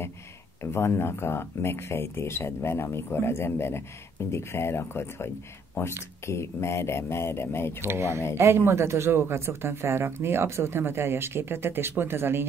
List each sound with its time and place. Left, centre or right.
0.6 s speech: left
7.8 s speech: right